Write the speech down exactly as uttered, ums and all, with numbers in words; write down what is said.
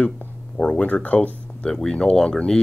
Or a winter coat that we no longer need.